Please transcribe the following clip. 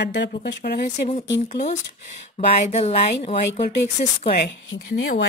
দ্বারা প্রকাশ করা হয়েছে এবং enclosed by the line y equal to x square। এখানে।